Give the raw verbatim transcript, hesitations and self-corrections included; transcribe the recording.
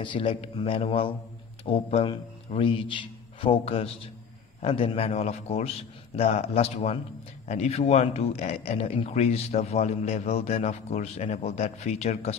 Select manual, open, reach, focused, and then manual, of course, the last one. And if you want to uh, increase the volume level, then of course enable that feature.